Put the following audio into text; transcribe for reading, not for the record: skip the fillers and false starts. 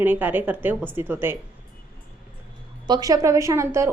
कार्यकर्ते उपस्थित होते. पक्षप्रवेशानंतर.